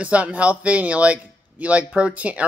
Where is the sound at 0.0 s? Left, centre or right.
Right.